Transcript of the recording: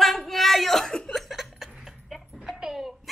Prank nga yun. Ito.